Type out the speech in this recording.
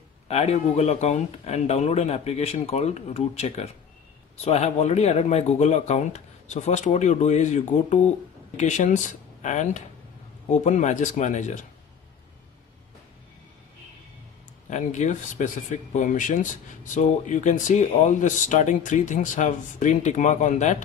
Add your Google account and download an application called RootChecker. So I have already added my Google account. So first what you do is you go to applications and open Magisk Manager and give specific permissions. So you can see all the starting three things have green tick mark on that.